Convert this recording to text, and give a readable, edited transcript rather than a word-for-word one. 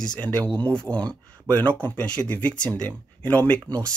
And then we move on, bɔt i nɔ compensate di victim dɛn. I nɔ mek no